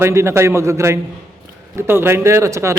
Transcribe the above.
Hindi na kayo mag-grind. Ito, grinder at saka